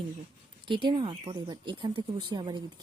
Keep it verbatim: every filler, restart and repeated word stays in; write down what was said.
নিব। কেটে নেওয়ার পর এবার এখান থেকে বসে আবার এদিকে।